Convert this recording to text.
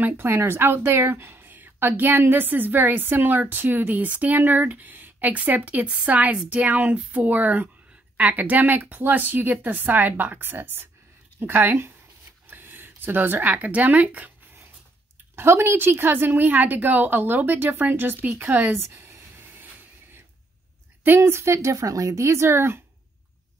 Planners out there. Again, this is very similar to the standard, except it's sized down for academic, plus you get the side boxes. Okay, so those are academic. Hobonichi Cousin, we had to go a little bit different just because things fit differently. These are